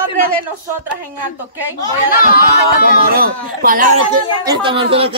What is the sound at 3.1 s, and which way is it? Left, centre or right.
Speech, right.